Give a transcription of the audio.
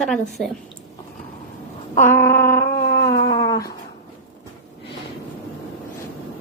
사라졌어요. 아.